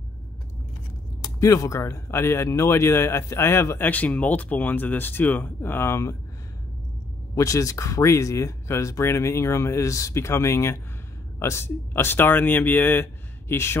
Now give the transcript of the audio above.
Beautiful card. I had no idea that I have actually multiple ones of this too, which is crazy because Brandon Ingram is becoming a star in the NBA. He's shown.